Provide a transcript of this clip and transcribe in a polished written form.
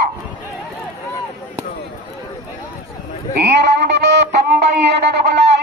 ఈ రౌండ్ లో 97 అడుగుల.